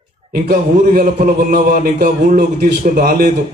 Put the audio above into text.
ఇంకా ఊరి వెలపల ఉన్నవారిని ఇంకా ఊళ్ళోకి తీసుకుని రాలేదు.